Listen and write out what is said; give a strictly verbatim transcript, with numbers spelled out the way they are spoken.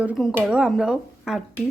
ওরকম করো, আমরাও আট পিস।